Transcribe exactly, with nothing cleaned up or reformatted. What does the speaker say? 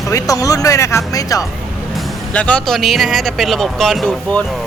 สวิตช์ตรงรุ่นด้วยนะครับ ไม่เจาะ แล้วก็ตัวนี้นะฮะจะเป็นระบบกรดูดบน